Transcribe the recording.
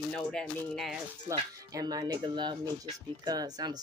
Know that mean ass love. And my nigga love me just because I'm a